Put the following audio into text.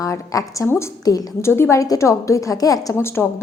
আর 1 চামচ তেল। যদি বাড়িতে টক দই থাকে 1 চামচ টক।